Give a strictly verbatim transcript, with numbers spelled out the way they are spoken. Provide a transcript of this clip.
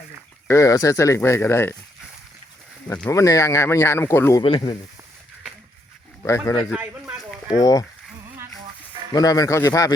เออเอาใส่สลิงไปก็ได้ นั่นมันยังไงมันยาน้ำกรดหลูดไปเลยนี่ ไปเพิ่นว่าสิ มันมาออก โอ้ มันว่ามันเขาสิพาไป